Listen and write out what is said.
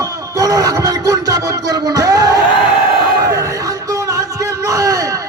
কোন রকমের কুণ্ঠাবোধ করব না। আমাদের এই আন্দোলন আজকের নয়।